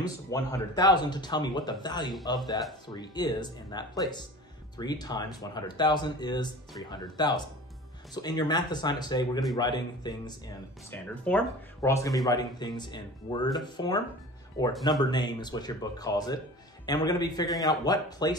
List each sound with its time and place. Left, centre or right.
0.0 s speech: centre